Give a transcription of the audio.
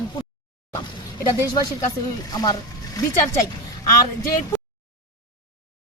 এটা দেশবাসীর কাছে আমার বিচার চাই। আর যে।